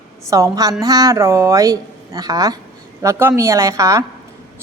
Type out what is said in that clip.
2,500 นะคะ แล้วก็มีอะไรคะ